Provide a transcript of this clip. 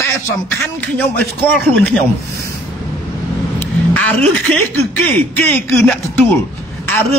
តែសំខាន់ខ្ញុំឲ្យស្គាល់ខ្លួនខ្ញុំ។ អារឿងគេគឺគេ គេគឺអ្នកទទួលអារឿង។